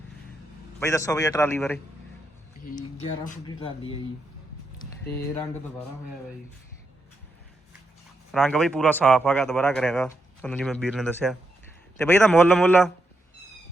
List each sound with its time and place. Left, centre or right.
0.8 s a man's voice: centre
3.2 s a man's voice: centre
8.3 s a man's voice: centre